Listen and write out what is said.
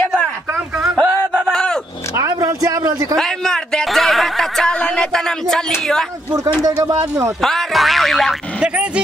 काम कहां? ओ बाबा आबि रहल छी, आबि रहल छी। ए मार दे जइबा त चल, नहीं त हम चलियो। पुरकन देर के बाद में होते। हां रहिला। देखै छी।